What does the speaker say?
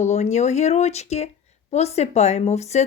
Солоні огірочки, посипаємо все.